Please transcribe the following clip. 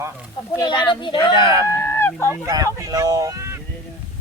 ขอบคุณหลายๆ เด้อพี่เด้อ เจ๊ดำ 3 กิโล.